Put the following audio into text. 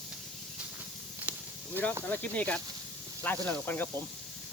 พี่น้องสำหรับคลิปนี้กัน ลาไปแล้วกันครับผม